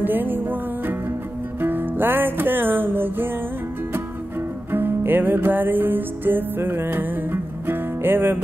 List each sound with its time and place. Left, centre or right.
0.0 s music: right
4.7 s music: right